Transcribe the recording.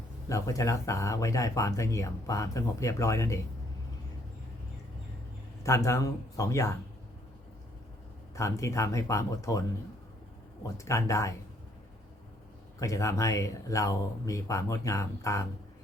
เราก็จะรักษาไว้ได้ความเสงี่ยมความสงบเรียบร้อยนั่นเอง ทำทั้งสองอย่าง ทำที่ทำให้ความอดทน อดกั้นได้ ก็จะทำให้เรามีความงดงามตาม